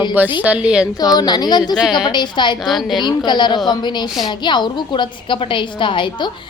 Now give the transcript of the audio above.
ಬಸ್ಸಲ್ಲಿ. ಸೊ ನನಗಂತೂ ಸಿಕ್ಕಾಪಟ್ಟೆ ಇಷ್ಟ ಆಯಿತು. Green colour combination ಆಗಿ ಅವ್ರಿಗೂ ಕೂಡ ಸಿಕ್ಕಾಪಟ್ಟೆ ಇಷ್ಟ ಆಯಿತು.